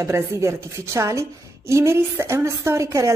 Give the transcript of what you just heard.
Abrasivi artificiali, Imerys è una storica realtà.